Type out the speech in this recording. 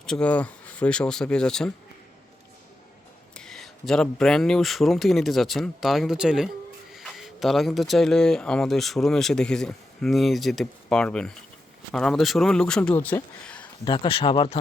টাকা ফ্রেশ অবস্থা পেয়ে যাচ্ছেন। যারা brand new showroom থেকে নিতে যাচ্ছেন, তারা কিন্তু চাইলে আমাদের শোরুমে এসে দেখে নিয়ে যেতে পারবেন। আর আমাদের শোরুমের লোকেশনটি হচ্ছে ঢাকা সাভার থানা।